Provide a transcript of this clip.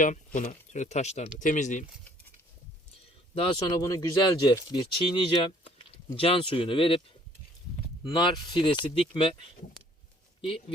Buna şöyle taşlarını temizleyeyim. Daha sonra bunu güzelce bir çiğneyeceğim. Can suyunu verip nar fidesi dikme.